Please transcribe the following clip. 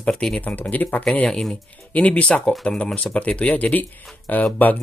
Seperti ini teman-teman. Jadi pakainya yang ini. Ini bisa kok teman-teman seperti itu ya. Jadi bug.